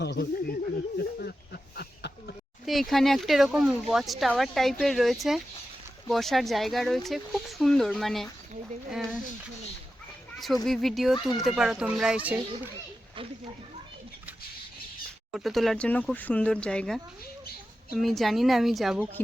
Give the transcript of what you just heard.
তো এখানে একটা এরকম ওয়াচ টাওয়ার টাইপের রয়েছে, বসার জায়গা রয়েছে, খুব সুন্দর, মানে ছবি ভিডিও তুলতে পারো তোমরা এসে। ফটো তোলার জন্য খুব সুন্দর জায়গা। আমি জানি না আমি যাবো কি।